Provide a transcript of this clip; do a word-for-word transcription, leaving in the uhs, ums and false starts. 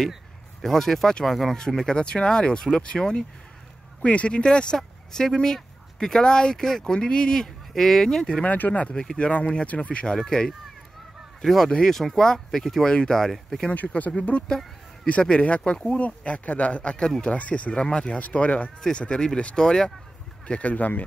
Le cose che faccio vanno anche sul mercato azionario o sulle opzioni. Quindi se ti interessa, seguimi, clicca like, condividi e niente, rimani aggiornato perché ti darò una comunicazione ufficiale, ok? Ti ricordo che io sono qua perché ti voglio aiutare, perché non c'è cosa più brutta di sapere che a qualcuno è accaduta la stessa drammatica storia, la stessa terribile storia che è accaduta a me.